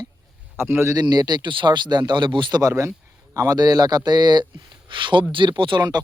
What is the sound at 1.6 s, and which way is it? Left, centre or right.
Speech, right.